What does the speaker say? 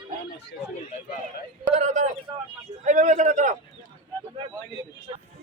দাঁড়াও, দাঁড়াও। এইভাবে দাঁড়াও, দাঁড়াও।